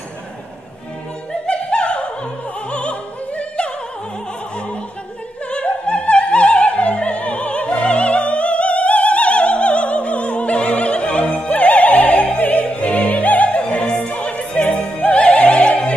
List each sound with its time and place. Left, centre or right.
1.4 s music: left
2.7 s opera: left
5.5 s opera: left
13.6 s opera: left